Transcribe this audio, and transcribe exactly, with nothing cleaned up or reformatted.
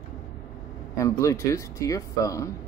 And Bluetooth to your phone.